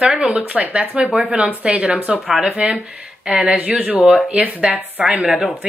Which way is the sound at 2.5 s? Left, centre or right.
Right.